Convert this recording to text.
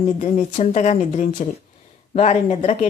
నిశ్చింతగా నిద్రించిరి. వారి నిద్రకి.